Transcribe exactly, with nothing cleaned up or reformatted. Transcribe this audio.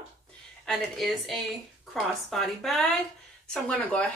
And it is a crossbody bag. So I'm gonna go ahead.